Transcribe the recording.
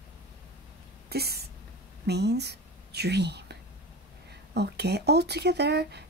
This means dream. Okay, altogether.